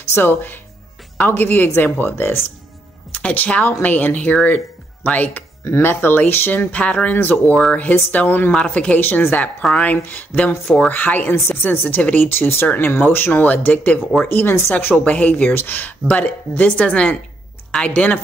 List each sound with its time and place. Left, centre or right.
0.1 s speech: left
3.1 s speech: left
3.6 s speech: left
5.8 s speech: left
6.7 s speech: left
7.1 s speech: left
8.5 s speech: centre
8.7 s speech: left
9.6 s speech: centre
9.8 s speech: left
14.2 s speech: left
14.7 s speech: left